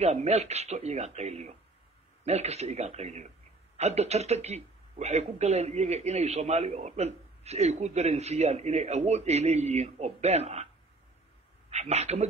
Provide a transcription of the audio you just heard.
Meel kasto iyagaa qayliyo, meel kasta iyagaa qayliyo. Hadda tartankii waxay ku galeen iyaga inay Soomaali oo dhan si ay ku dareensiiyaan inay awood ay leeyihiin oo been ah. Maxkamad.